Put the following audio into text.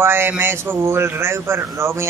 है। मैं इसको गूगल ड्राइव पर लॉगिन।